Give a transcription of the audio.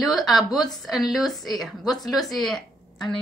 Boots and Lucy. Boots Lucy, ano.